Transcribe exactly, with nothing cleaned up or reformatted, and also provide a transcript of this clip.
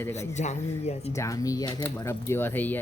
છે ગાઈસ. જામી ગયા છે. જામી ગયા છે, બરફ જેવા થઈ ગયા.